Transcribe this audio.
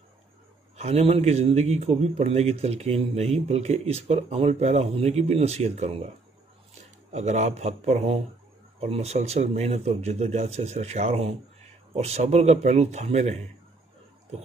हानेमन की ज़िंदगी को भी पढ़ने की तलकीन नहीं बल्कि इस पर अमल पैरा होने की भी नसीहत करूँगा। अगर आप हक पर हों और मुसलसल मेहनत और जद्दोजहद से सरशार हों और सब्र का पहलू थामे रहें। तो।